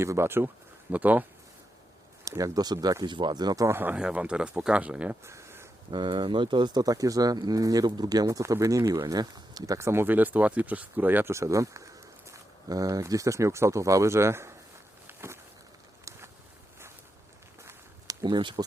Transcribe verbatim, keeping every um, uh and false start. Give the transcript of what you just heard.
Nie wybaczył, no to jak doszedł do jakiejś władzy, no to aha, ja wam teraz pokażę, nie? No i to jest to takie, że nie rób drugiemu, co tobie niemiłe, nie? I tak samo wiele sytuacji, przez które ja przeszedłem, gdzieś też mnie ukształtowały, że umiem się